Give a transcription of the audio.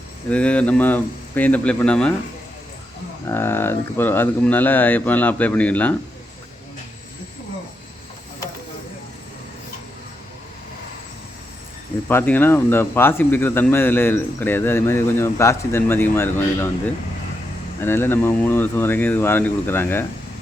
இது நம்ம paint apply பண்ணாமல் அதுக்கு முன்னால் எப்போ வேணாலும் அப்ளை பண்ணிக்கிடலாம். இது பார்த்திங்கன்னா இந்த பாசி பிடிக்கிற தன்மை இதில் கிடையாது. அதே மாதிரி கொஞ்சம் பிளாஸ்டிக் தன்மை அதிகமாக இருக்கும் இதில் வந்து. அதனால் நம்ம 3 வருஷம் வரைக்கும் இது வாரண்டி கொடுக்குறாங்க.